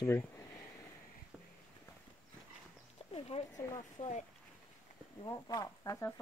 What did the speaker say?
Something hurts in my foot. You won't fall. That's how.